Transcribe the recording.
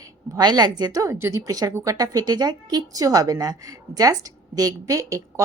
ভয় লাগছে তো, যদি প্রেশার কুকারটা ফেটে যায়? কিচ্ছু হবে না, জাস্ট দেখবে।